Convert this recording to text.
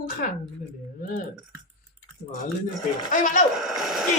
ขังเนี่ย หวานเลยเนี่ย เอ้ยมาแล้ว